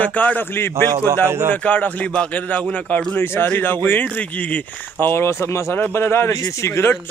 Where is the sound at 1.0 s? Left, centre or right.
Right.